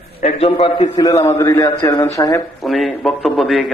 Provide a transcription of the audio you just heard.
একজন প্রার্থী ছিলেন আমাদের ইলিয়াস চেয়ারম্যান সাহেব, উনি বক্তব্য দিয়ে।